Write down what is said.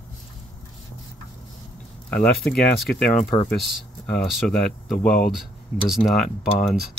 I left the gasket there on purpose so that the weld does not bond